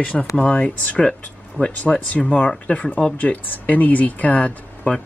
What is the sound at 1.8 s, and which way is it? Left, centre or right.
Speech, left.